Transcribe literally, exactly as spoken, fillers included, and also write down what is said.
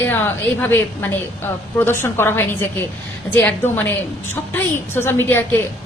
এইভাবে মানে প্রদর্শন করা হয় নিজেকে, যে একদম মানে সবটাই সোশ্যাল মিডিয়াকে।